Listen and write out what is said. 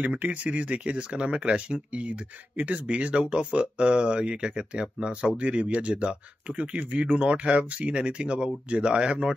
Limited series देखी है जिसका नाम है Crashing Eid. It is based out of ये क्या कहते हैं अपना सऊदी अरेबिया, जेदा। तो क्योंकि we do not have seen anything about Jeddah, I have not.